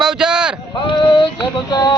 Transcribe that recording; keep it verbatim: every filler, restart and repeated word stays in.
Bahuchar.